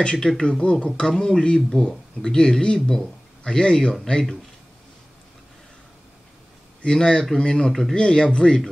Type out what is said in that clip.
Эту иголку кому-либо, где-либо, а я ее найду. И на эту минуту-две я выйду.